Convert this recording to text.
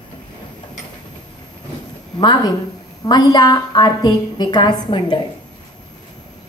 Mavim Mahila Arthik Vikas Mandal.